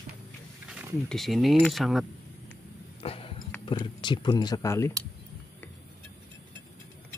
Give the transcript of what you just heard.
Di sini sangat berjibun sekali.